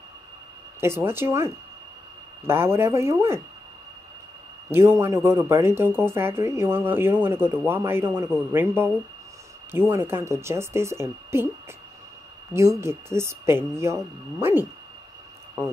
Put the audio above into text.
It's what you want. Buy whatever you want. You don't want to go to Burlington Coat Factory. You don't want to go to Walmart. You don't want to go to Rainbow. You want to come to Justice and Pink. You get to spend your money on.